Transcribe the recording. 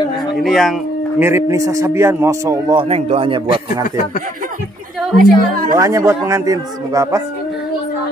Ini yang mirip Nissa Sabyan, Masya Allah, Neng, doanya buat pengantin. Doanya buat pengantin, semoga apa?